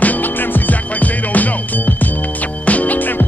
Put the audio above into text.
MCs act like they don't know.